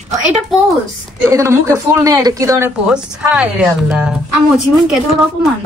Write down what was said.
এটা পোজ। এটা মুখে ফুল নেই, এটা কি ধরনের পোজ? হায় রে আল্লাহ। আমু জীবন কে তোর অপমান।